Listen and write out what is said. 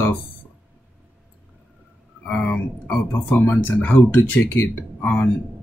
Of our performance and how to check it on